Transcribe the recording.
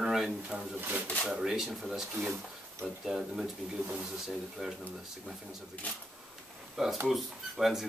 Turnaround in terms of the preparation for this game, but the mood's been good, and as I say, the players know the significance of the game. Well, I suppose Wednesday.